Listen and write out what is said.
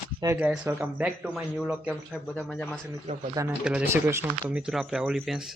Hey guys, welcome back to my new vlog. કેમ છે બધા? મજામાં છે મિત્રો? બધાને પહેલાં જય શ્રી કૃષ્ણ. તો મિત્રો, આપણે ઓલી ભેંસ.